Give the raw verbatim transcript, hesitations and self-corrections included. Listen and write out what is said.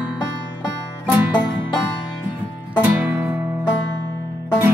(no speech)